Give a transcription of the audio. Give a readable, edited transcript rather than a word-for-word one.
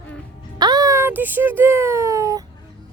Aa, düşürdü.